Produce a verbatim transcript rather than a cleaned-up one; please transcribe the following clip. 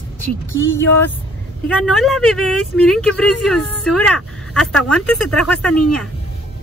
Chiquillos. Digan hola, bebés. Miren qué preciosura. Hasta guantes se trajo esta niña.